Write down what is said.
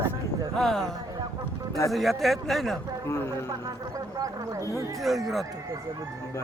हा, तसं येता येत नाही ना, म्हणून तिथंच राहतो.